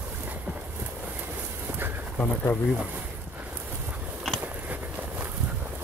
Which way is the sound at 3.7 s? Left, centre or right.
Right.